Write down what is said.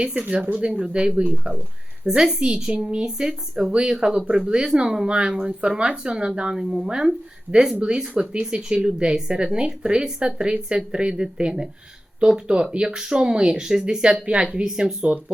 Тисяч за грудень людей виїхало. За січень місяць виїхало приблизно, ми маємо інформацію на даний момент, десь близько тисячі людей, серед них 333 дитини. Тобто, якщо ми 65 800